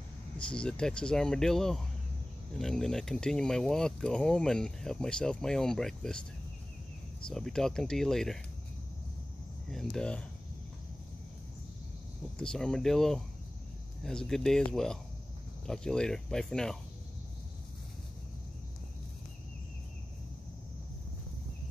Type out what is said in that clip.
This is a Texas armadillo, and I'm going to continue my walk, go home, and have myself my own breakfast. So I'll be talking to you later. And hope this armadillo has a good day as well. Talk to you later. Bye for now.